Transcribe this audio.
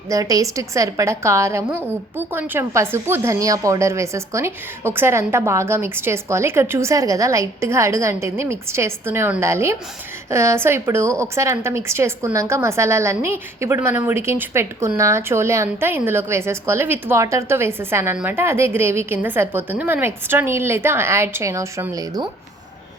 టేస్ట్కి సరిపడా కారము, ఉప్పు, కొంచెం పసుపు, ధనియా పౌడర్ వేసేసుకొని ఒకసారి అంతా బాగా మిక్స్ చేసుకోవాలి. ఇక్కడ చూసారు కదా, లైట్గా అడుగు అంటింది, మిక్స్ చేస్తూనే ఉండాలి. సో ఇప్పుడు ఒకసారి అంతా మిక్స్ చేసుకున్నాక మసాలాలన్నీ ఇప్పుడు మనం ఉడికించి పెట్టుకున్న చోలే అంతా ఇందులోకి వేసేసుకోవాలి. విత్ వాటర్తో వేసేసాను అనమాట. అదే గ్రేవీ కింద సరిపోతుంది. మనం ఎక్స్ట్రా నీళ్ళు అయితే యాడ్ చేయనవసరం లేదు.